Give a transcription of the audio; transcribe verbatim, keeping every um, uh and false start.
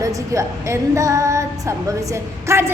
ആലോചിക്കുക, എന്താ സംഭവിച്ചത്? കാഞ്ചന.